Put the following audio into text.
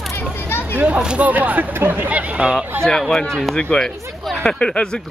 你跑不够快。好，现在万晴是鬼，他是鬼。